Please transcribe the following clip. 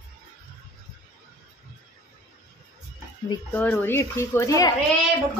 Recover हो रही है, ठीक हो रही है। अरे।